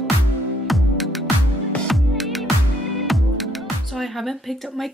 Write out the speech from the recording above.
So I haven't picked up my